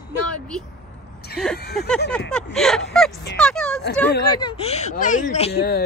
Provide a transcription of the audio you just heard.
No, it'd be. Her smile is still crooked. Wait, wait.